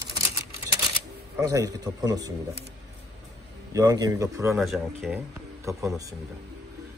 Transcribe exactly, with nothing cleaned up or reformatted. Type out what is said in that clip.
자, 항상 이렇게 덮어 놓습니다. 여왕개미가 불안하지 않게 덮어 놓습니다.